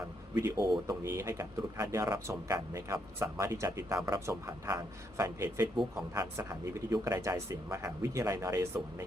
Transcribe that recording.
วิดีโอตรงนี้ให้กับทุกท่านได้รับชมกันนะครับ สามารถที่จะติดตามรับชมผ่านทางแฟนเพจ Facebook ของทางสถานีวิทยุกระจายเสียงมหาวิทยาลัยนเรศวร